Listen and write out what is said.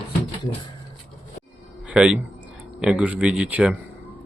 Hej, jak już widzicie,